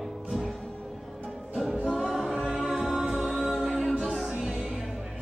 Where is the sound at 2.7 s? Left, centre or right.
Centre.